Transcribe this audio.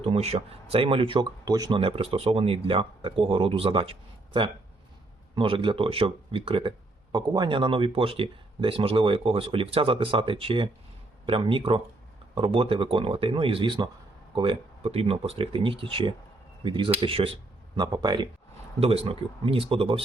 Тому що цей малючок точно не пристосований для такого роду задач. Це ножик для того, щоб відкрити пакування на Новій пошті, десь, можливо, якогось олівця затисати, чи прям мікро роботи виконувати. Ну і, звісно, коли потрібно постригти нігті чи відрізати щось на папері. До висновків. Мені сподобався.